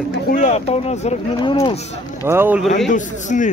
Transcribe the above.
خويا عطاونا زرق مليون ونص. ها هو البرقي عنده 6 سنين.